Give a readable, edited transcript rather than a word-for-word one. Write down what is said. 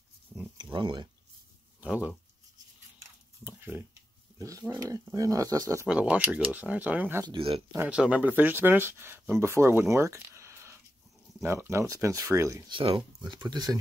Wrong way. Hello. Actually, is this the right way? Oh, yeah, no, that's where the washer goes. All right, so I don't have to do that. All right, so remember the fidget spinners? Remember before it wouldn't work? Now it spins freely. So let's put this in.